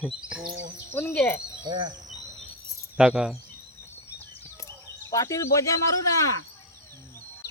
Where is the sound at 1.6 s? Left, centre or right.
Right.